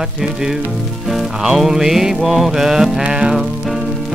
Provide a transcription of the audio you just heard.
To do. I only want a pal.